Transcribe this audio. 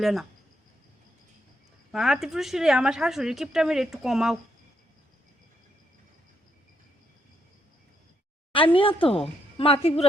না। মা ত্রিপুরেশ্বরী, আমার শাশুড়ির কিপটা মেরে একটু কমাও। আমিও তো মা ত্রিপুরা।